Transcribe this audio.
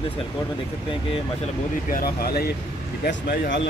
सियालकोट में देख सकते हैं कि माशाल्लाह बहुत ही प्यारा हाल है ये, best marriage hall.